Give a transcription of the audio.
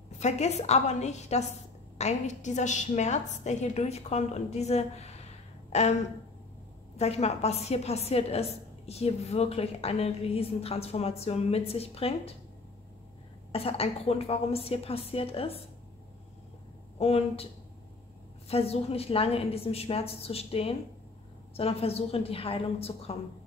Vergiss aber nicht, dass eigentlich dieser Schmerz, der hier durchkommt und diese, sag ich mal, was hier passiert ist, hier wirklich eine Riesentransformation mit sich bringt. Es hat einen Grund, warum es hier passiert ist. Und versuch nicht lange in diesem Schmerz zu stehen, sondern versuch in die Heilung zu kommen.